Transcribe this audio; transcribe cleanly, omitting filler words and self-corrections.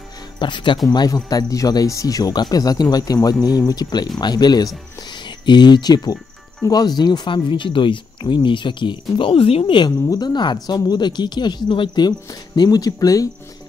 Para ficar com mais vontade de jogar esse jogo. Apesar que não vai ter mod nem multiplayer, mas beleza. E tipo, igualzinho o Farm 22, o início aqui. Igualzinho mesmo, não muda nada. Só muda aqui que a gente não vai ter nem multiplayer.